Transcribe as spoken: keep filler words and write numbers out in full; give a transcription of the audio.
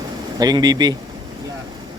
Naging B B. Yeah.